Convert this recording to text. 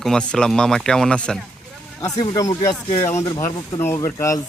আসসালাম মামা, কেমন আছেন? আছি মোটামুটি। আজকে আমাদের ভারপ্রাপ্ত নবাবের কাজ।